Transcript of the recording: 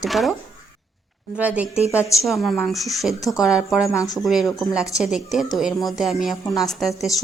পারো। বন্ধুরা দেখতেই পাচ্ছ আমার মাংস সেদ্ধ করার পরে মাংসগুলো এরকম লাগছে দেখতে। তো এর মধ্যে আমি এখন আস্তে আস্তে।